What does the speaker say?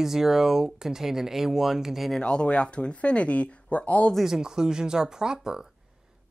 A0 contained in A1 contained in all the way off to infinity, where all of these inclusions are proper.